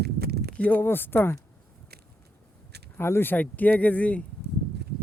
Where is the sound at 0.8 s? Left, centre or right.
Left.